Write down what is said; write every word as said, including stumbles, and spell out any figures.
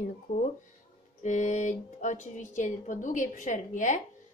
Yy, oczywiście po długiej przerwie.